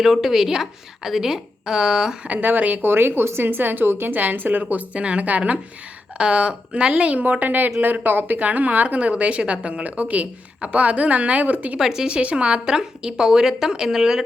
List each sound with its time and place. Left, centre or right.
0.0 s a woman's voice: centre
2.2 s a woman's voice: right
2.8 s a woman's voice: right
10.0 s a woman's voice: right
11.8 s a woman's voice: centre
12.0 s speech: right
12.6 s a woman's voice: centre